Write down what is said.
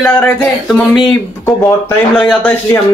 लग रहे थे तो मम्मी को बहुत टाइम लग जाता है, इसलिए हमने।